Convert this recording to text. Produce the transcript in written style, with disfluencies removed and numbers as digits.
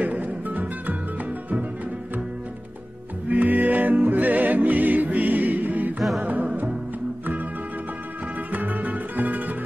Bien de mi vida.